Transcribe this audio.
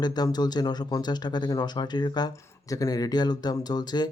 দাম চলছে 950 টাকা থেকে 980 টাকা, যেখানে রেডি আলুর দাম চলছে।